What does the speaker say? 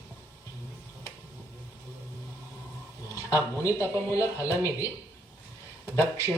ముని తపముల ఫలమిది దక్షిణ.